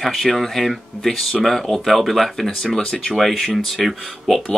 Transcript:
Cash in on him this summer, or they'll be left in a similar situation to what